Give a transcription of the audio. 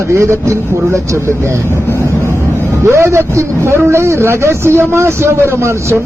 வேதத்தின் பொருளை சொல்லுங்க. வேதத்தின் பொருளை ரகசியமா சிவபெருமான்.